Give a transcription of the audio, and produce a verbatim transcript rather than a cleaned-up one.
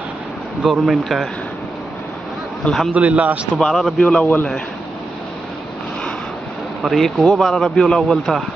Government का है। अल्हम्दुलिल्लाह आज तो बारह रबीउल अव्वल है और एक वो बारह रबीउल अव्वल था।